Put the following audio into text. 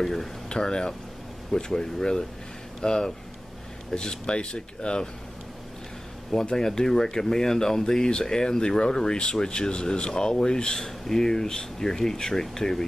Your turnout, which way you rather. It's just basic. One thing I do recommend on these and the rotary switches is always use your heat shrink tubing.